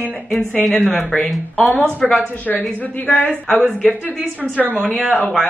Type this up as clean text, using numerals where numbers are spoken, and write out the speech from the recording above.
Insane in the membrane. Almost forgot to share these with you guys. I was gifted these from Ceremonia a while